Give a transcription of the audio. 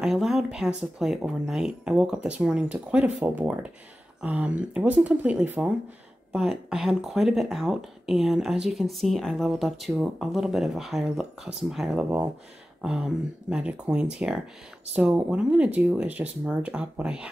I allowed passive play overnight. I woke up this morning to quite a full board. It wasn't completely full, but I had quite a bit out, and as you can see, I leveled up to a little bit of a higher, some higher level magic coins here. So what I'm going to do is just merge up what I